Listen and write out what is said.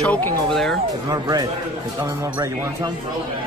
Choking over there. It's more bread. It's coming more bread. You want some?